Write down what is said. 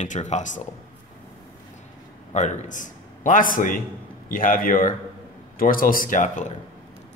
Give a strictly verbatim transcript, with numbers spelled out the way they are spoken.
Intercostal arteries. Lastly, you have your dorsal scapular.